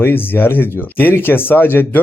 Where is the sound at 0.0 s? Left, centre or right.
Left.